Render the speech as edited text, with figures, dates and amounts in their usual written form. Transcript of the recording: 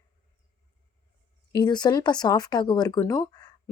ಇದು ಸ್ವಲ್ಪ ಸಾಫ್ಟ್ ಆಗೋವರೆಗೂ.